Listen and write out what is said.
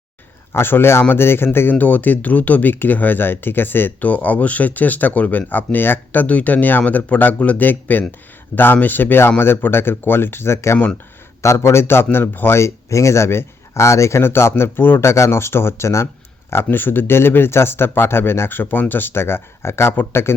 আসলে আমাদের এখান থেকে কিন্তু অতি দ্রুত বিক্রি হয়ে যায়, ঠিক আছে? তো অবশ্যই চেষ্টা করবেন আপনি একটা দুইটা নিয়ে আমাদের প্রোডাক্টগুলো দেখবেন, দাম হিসেবে আমাদের প্রোডাক্টের কোয়ালিটিটা কেমন, তারপরেই তো আপনার ভয় ভেঙে যাবে। আর এখানে তো আপনার পুরো টাকা নষ্ট হচ্ছে না, আপনি শুধু ডেলিভারি চার্জটা পাঠাবেন 150 টাকা, আর কাপড়টা কিন্তু।